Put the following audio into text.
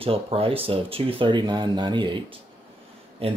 Retail price of $239.98. And